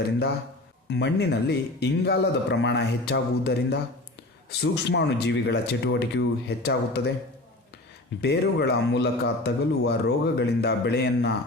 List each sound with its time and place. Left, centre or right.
0.9 s a man's voice: left
8.2 s a man's voice: left